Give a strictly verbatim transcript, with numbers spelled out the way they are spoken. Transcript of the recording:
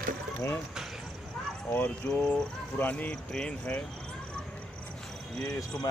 हूँ और जो पुरानी ट्रेन है ये, इसको मैं।